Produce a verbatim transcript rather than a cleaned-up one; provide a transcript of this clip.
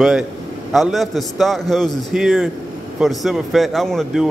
But I left the stock hoses here for the simple fact I wanna do